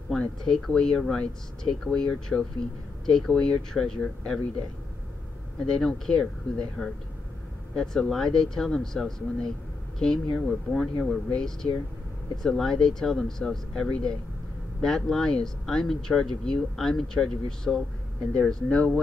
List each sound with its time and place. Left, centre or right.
0.1 s speech: centre
5.6 s speech: centre